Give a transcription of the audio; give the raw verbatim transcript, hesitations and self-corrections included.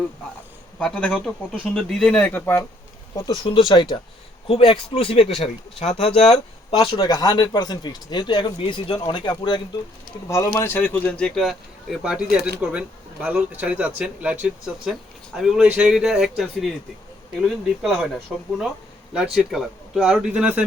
পাড়টা দেখাও তো, কত সুন্দর ডিজাইনের একটা পাড়, কত সুন্দর শাড়িটা, খুব এক্সক্লুসিভ একটা শাড়ি। সাত হাজার পাঁচশো টাকা, hundred percent fixed. যেহেতু এখন বিয়ে সিজন, অনেক আপুরা কিন্তু একটু ভালো মানের শাড়ি খোঁজেন, যে একটা পার্টিতে অ্যাটেন্ড করবেন, ভালো শাড়ি চাচ্ছেন, লাইট শেড চাচ্ছেন, আমি বলবো এই শাড়িটা এক চান্স নিয়ে নিতে। এগুলো কিন্তু ডিপ কালার হয় না, সম্পূর্ণ light shade colour. তো আরও ডিজাইন আছে।